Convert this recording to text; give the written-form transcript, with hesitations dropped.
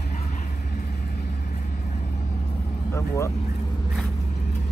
Un mois.